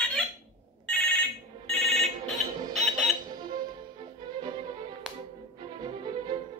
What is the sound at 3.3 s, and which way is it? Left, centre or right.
Music, centre.